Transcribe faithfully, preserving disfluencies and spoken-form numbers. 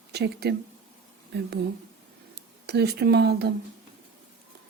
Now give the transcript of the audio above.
Çektim ve bu tığ üstüme aldım.